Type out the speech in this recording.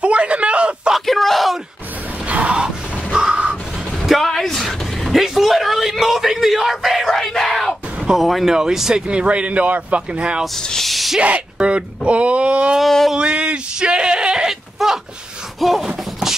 We're in the middle of the fucking road! Guys, he's literally moving the RV right now! Oh, I know. He's taking me right into our fucking house. Shit! Road. Holy shit! Fuck! Oh.